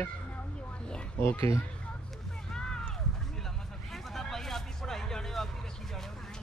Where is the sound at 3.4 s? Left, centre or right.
Centre.